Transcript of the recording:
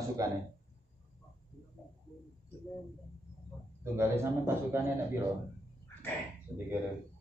Pasukane. Tunggale sampean pasukane nek piro? Akeh. Sedikit.